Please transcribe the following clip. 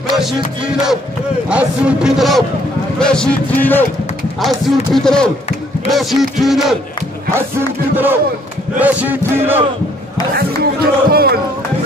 ماشي دينا عسو البترول، ماشي دينا عسو البترول، ماشي دينا عسو البترول، ماشي دينا عسو البترول.